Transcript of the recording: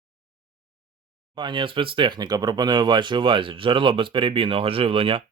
Компанія «Спецтехніка» пропонує вашій увазі джерело безперебійного живлення.